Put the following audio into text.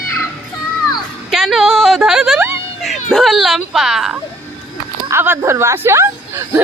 কেন? ধরো ধরো, ধরলাম পা, আবার ধরবো, আসো।